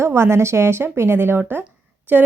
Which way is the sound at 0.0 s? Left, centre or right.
Right.